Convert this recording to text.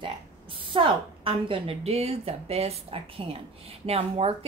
That. So I'm going to do the best I can. Now I'm working.